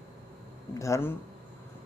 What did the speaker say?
धर्म।